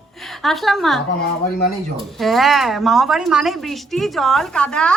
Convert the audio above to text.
আসলাম মা। বাবা মা বাড়ি মানেই জল। হ্যাঁ, মামা বাড়ি মানে বৃষ্টি, জল, কাদা।